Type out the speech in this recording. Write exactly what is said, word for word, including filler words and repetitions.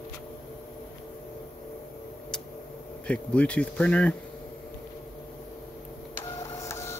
Pick Bluetooth printer.